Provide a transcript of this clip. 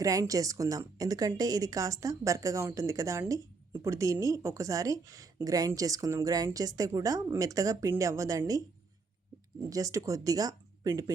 Grind చేసుకుందాం. ఎందుకంటే ఇది కాస్త బరకగా ఉంటుంది కదా అండి. ఇప్పుడు దీన్ని ఒకసారి గ్రైండ్ చేసుకుందాం. గ్రైండ్ చేస్తే కూడా మెత్తగా పిండి అవ్వదండి, జస్ట్ కొద్దిగా పిండి.